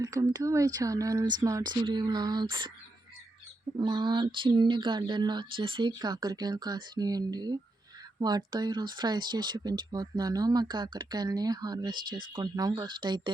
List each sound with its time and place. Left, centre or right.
0.0 s speech: right
1.2 s speech: right
1.7 s speech: right
3.8 s speech: right